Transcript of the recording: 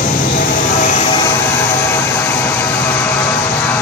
(no speech)